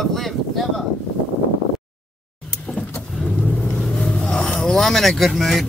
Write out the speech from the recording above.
I've lived, never. Oh, well, I'm in a good mood.